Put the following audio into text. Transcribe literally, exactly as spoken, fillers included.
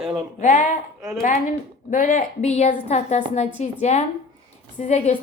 Ve benim böyle bir yazı tahtasına çizeceğim. Size göstereceğim.